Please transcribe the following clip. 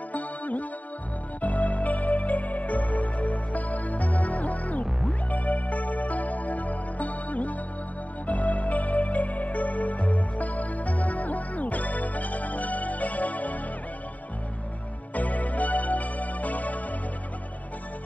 (no speech)